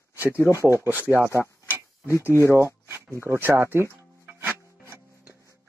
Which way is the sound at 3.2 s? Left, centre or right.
Right.